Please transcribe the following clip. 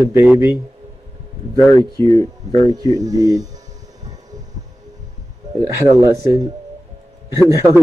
A baby. Very cute. Very cute indeed. An adolescent. And now